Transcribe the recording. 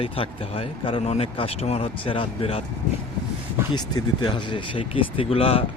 থাকতে হয়, কারণ অনেক কাস্টমার হচ্ছে রাত বিরাত কিস্তি দিতে আসে। সেই কিস্তিগুলা